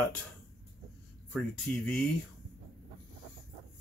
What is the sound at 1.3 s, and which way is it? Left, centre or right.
Speech, centre.